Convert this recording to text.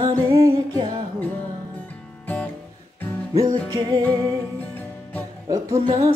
ये क्या हुआ, मिलके अपना।